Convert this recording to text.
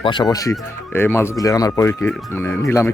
পাশাপাশি এই মাছগুলি আনার পরে কি মানে নিলামে।